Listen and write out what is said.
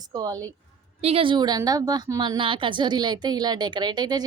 చేసుకోవాలి. ఇక చూడండి అబ్బా, నా కచోరీలు అయితే ఇలా డెకరేట్ అయితే.